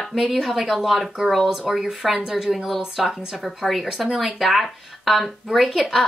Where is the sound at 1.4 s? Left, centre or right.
Centre.